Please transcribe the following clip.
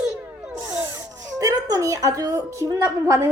때렸더니 아주 기분 나쁜 반응.